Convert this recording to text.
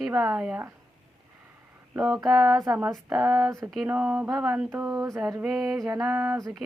శివాయ. లోకా సమస్త సుఖినో భవంతు, సర్వే జనా సుఖి.